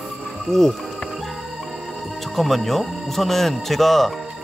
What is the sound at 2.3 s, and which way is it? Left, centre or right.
Speech, centre.